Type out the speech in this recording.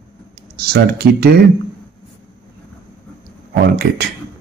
সার্কিটের or gate.